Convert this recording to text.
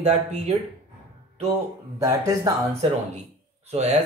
That period. So that is the answer only. So as